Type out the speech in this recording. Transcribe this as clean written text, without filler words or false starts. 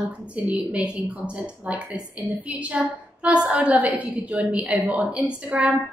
I'll continue making content like this in the future. Plus, I would love it if you could join me over on Instagram.